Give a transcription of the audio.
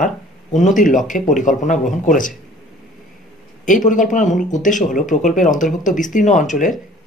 উন্নতির লক্ষ্যে পরিকল্পনা গ্রহণ করেছে। এই পরিকল্পনার মূল উদ্দেশ্য হলো প্রকল্পের অন্তর্ভুক্ত বিস্তীর্ণ অঞ্চলের